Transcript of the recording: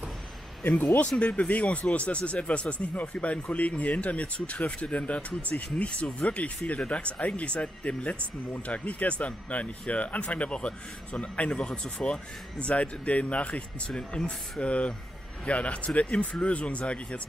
Im großen Bild bewegungslos, das ist etwas, was nicht nur auf die beiden Kollegen hier hinter mir zutrifft, denn da tut sich nicht so wirklich viel. Der DAX eigentlich seit dem letzten Montag, nicht gestern, nein, nicht Anfang der Woche, sondern eine Woche zuvor, seit den Nachrichten zu den zu der Impflösung, sage ich jetzt.